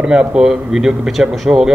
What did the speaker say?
मैं आपको वीडियो के पीछे आपको शो हो गया।